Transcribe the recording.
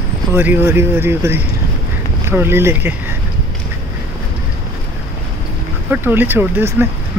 Worry worry worry worry trolley लेके, और trolley छोड़ दी उसने।